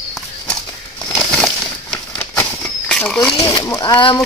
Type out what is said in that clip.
നമുക്കൊരു.